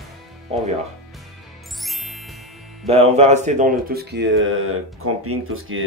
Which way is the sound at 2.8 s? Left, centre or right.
Centre.